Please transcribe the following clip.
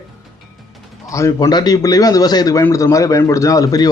அவன் பொண்டாட்டி பிள்ளையும் அந்த விவசாயத்துக்கு பயன்படுத்துகிற மாதிரி பயன்படுத்துவான். அதில் பெரிய.